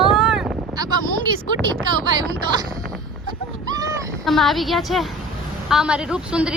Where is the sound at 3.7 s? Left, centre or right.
Centre.